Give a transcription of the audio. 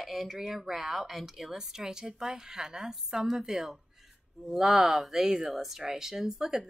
Andrea Rao and illustrated by Hannah Somerville. Love these illustrations. Look at